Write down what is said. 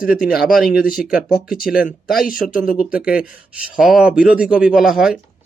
তিনি আবার ইংরেজি শিক্ষার পক্ষে ছিলেন। তাই ঈশ্বরচন্দ্র গুপ্তকে স্ববিরোধী কবি বলা হয়।